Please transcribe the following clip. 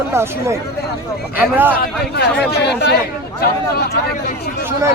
না, শুনেন, আমরা শুনেন শুনেন শুনেন শুনেন।